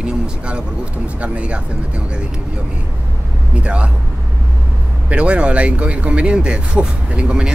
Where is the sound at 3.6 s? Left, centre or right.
Centre.